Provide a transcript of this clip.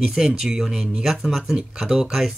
2014年2月末に稼働開始。